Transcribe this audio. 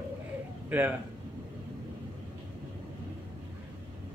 Kenapa?